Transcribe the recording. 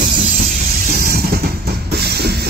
(no speech)